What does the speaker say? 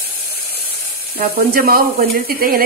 நான் கொஞ்சமாவும் கொஞ்சம் நிறுத்திட்டேன். ஏன்னா